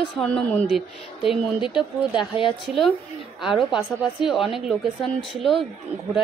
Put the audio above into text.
স্বর্ণ মন্দির। তো এই মন্দিরটা পুরো দেখা যাচ্ছিল। আরও পাশাপাশি অনেক লোকেশান ছিল ঘোরার।